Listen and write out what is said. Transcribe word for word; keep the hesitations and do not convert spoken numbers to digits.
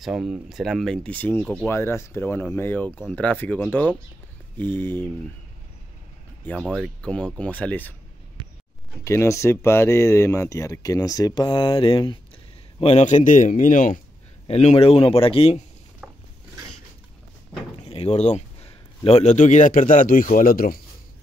Son, serán veinticinco cuadras, pero bueno, es medio con tráfico, con todo. Y, y vamos a ver cómo, cómo sale eso. Que no se pare de matear, que no se pare. Bueno, gente, vino el número uno por aquí. El gordo. Lo, lo tuve que ir a despertar a tu hijo, al otro.